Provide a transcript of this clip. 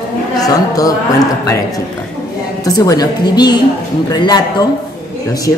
Son todos cuentos para chicos. Entonces, bueno, escribí un relato, lo llevé.